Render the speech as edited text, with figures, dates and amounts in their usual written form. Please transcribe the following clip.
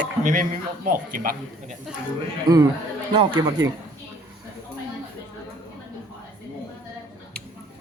ไม่ออกเกมบั๊กอันเนี้ย อืมน่าออกเกมบักจริง